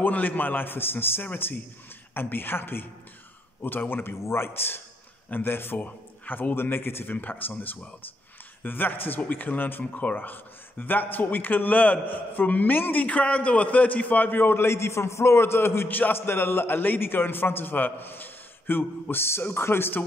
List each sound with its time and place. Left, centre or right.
0.0 s a man's voice: left
4.2 s a man's voice: left
5.8 s speech: left
7.2 s a man's voice: left
13.0 s a man's voice: left
14.7 s a man's voice: left
15.9 s a man's voice: left